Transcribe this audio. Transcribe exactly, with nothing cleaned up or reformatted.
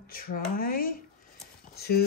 Try to